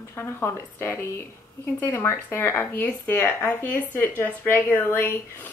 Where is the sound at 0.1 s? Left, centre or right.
Left.